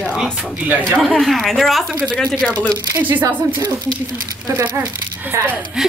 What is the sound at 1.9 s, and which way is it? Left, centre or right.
Speech, centre.